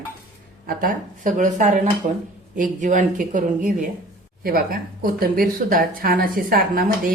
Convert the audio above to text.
आता सगळं सारण आपण एक जीव आणखी करून घेऊया. हे बघा, कोथिंबीर सुद्धा छान अशी सारणामध्ये.